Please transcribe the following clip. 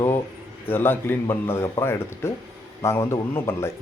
So இதெல்லாம் clean பண்ணதுக்கப்புறம் எடுத்துகிட்டு நாங்கள் வந்து ஒன்றும் பண்ணல.